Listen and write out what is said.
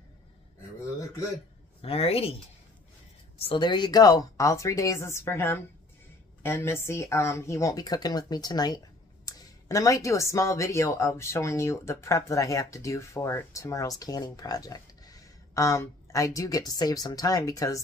They really look good. Alrighty. So there you go. All 3 days is for him. And Missy, he won't be cooking with me tonight. And I might do a small video of showing you the prep that I have to do for tomorrow's canning project. I do get to save some time because